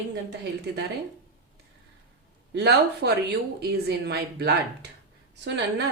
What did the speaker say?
ಅಂತ ಹೇಳ್ತಿದ್ದಾರೆ. Love for you is in my blood. So ನನ್ನ